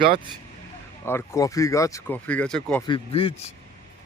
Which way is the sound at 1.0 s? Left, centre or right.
Centre.